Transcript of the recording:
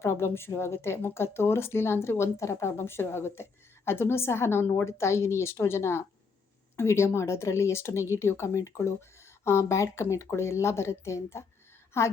Problem ಶುರುವಾಗುತ್ತೆ, ಮುಖ ತೋರಿಸ್ಲಿಲ್ಲ ಅಂದರೆ ಒಂಥರ ಪ್ರಾಬ್ಲಮ್ ಶುರುವಾಗುತ್ತೆ. ಅದನ್ನು ಸಹ ನಾವು ನೋಡ್ತಾ ಇದ್ದೀನಿ, ಎಷ್ಟೋ ಜನ ವಿಡಿಯೋ ಮಾಡೋದ್ರಲ್ಲಿ ಎಷ್ಟು ನೆಗೆಟಿವ್ ಕಮೆಂಟ್ಗಳು, ಬ್ಯಾಡ್ ಕಮೆಂಟ್ಗಳು ಎಲ್ಲ ಬರುತ್ತೆ ಅಂತ. ಹಾಗೆ.